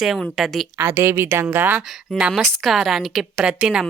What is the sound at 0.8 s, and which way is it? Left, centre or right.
Speech, right.